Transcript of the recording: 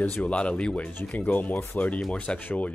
Gives you a lot of leeways. You can go more flirty, more sexual.